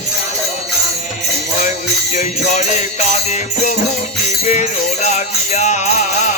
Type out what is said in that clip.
উচ্চৈস্বরে কাঁদে প্রভু জীবের লাগিয়া।